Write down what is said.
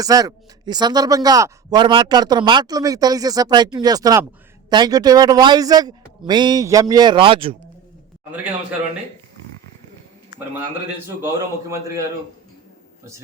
చేశారు. ఈ సందర్భంగా వారు మాట్లాడుతున్న మాటలు మీకు తెలియజేసే ప్రయత్నం చేస్తున్నాం. Thank you TV Vizag, me MA రాజు. అందరికీ నమస్కారం అండి. మరి మనందరికీ తెలుసు, గౌరవ ముఖ్యమంత్రి గారు శ్రీ